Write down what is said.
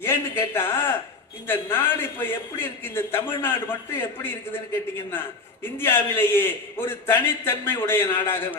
ஏன்னு கேட்டா இந்த நாடு இப்ப எப்படி இருக்கு, இந்த தமிழ்நாடு மட்டும் எப்படி இருக்குதுன்னு கேட்டீங்கன்னா இந்தியாவிலேயே ஒரு தனித்தன்மை உடைய நாடாக.